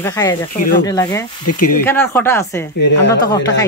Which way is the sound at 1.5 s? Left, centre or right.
Left.